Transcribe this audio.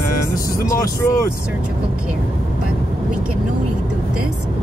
And this is the Moss Road. Surgical care, but we can only do this.